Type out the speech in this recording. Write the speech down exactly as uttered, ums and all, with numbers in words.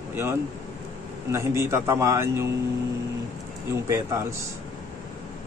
Yon, na hindi tatamaan yung yung petals.